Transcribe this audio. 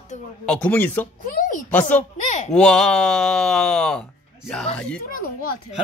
아, 구멍이 있어? 구멍이 있어. 봤어? 네. 우와. 야, 이 뚫어놓은 것 같아요.